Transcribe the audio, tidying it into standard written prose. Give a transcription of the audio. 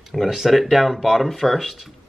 I'm gonna set it down bottom first.